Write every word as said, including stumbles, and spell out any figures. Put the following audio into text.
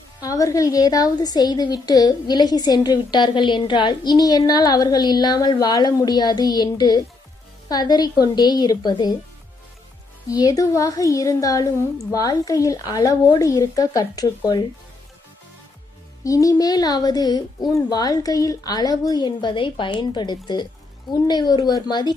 அவர்கள் ஏதாவது செய்துவிட்டு விலகி சென்று விட்டார்கள் என்றால் இனி என்னால் அவர்கள் இல்லாமல் வாழ முடியாது என்று கதறிக்கொண்டே இருப்பது. எதுவாக இருந்தாலும் வாழ்க்கையில் அளவோடு இருக்க கற்றுக்கொள். இனிமேலாவது உன் வாழ்க்கையில் அளவு என்பதை பயன்படுத்து. உன்னை ஒருவர் மதி.